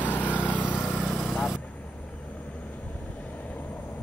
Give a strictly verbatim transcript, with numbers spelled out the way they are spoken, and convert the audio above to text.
Mantap.